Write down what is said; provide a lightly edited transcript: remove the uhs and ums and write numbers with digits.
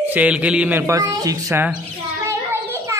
Cell के लिए मेरे पास चिक्स हैं।